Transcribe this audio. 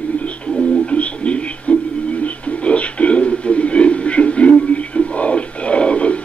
Des Todes nicht gelöst und das Sterben menschenwürdig gemacht haben.